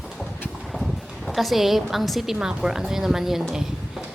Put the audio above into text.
Kasi ang Citymapper, ano yun naman yun eh.